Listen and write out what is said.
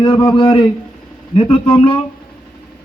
శ్రీధర్ బాబు గారి నేతృత్వంలో.